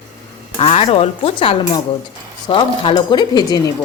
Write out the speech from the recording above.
আর অল্প চালমগজ, সব ভালো করে ভেজে নেব।